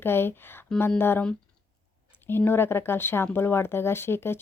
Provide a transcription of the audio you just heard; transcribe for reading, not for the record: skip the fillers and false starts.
మందారం ఎన్నో రకరకాల షాంపూలు వాడతారు. షీకాయ.